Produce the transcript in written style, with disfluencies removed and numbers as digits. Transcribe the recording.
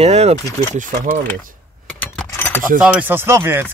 Nie no, ty jesteś fachowiec. A cały Sosnowiec.